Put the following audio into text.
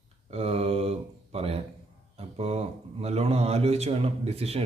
പറയാൻ. അപ്പോൾ നല്ലോണം ആലോചിച്ച് വേണം ഡിസിഷൻ.